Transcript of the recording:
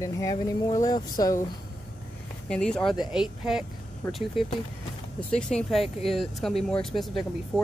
Didn't have any more left, so, and these are the 8-pack for $2.50. The 16-pack is gonna be more expensive. They're gonna be $4.